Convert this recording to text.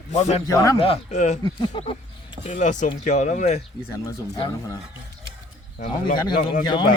บ่แม่น เขียวนำ เออ เราสมเขียวนำเลย อีสานมาสมเขียวนำพะนะ เอาอีสานกับสมเขียว